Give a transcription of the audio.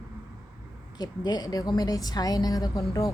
เก็บเยอะเดี๋ยวก็ไม่ได้ใช้นะคะทุกคนโรค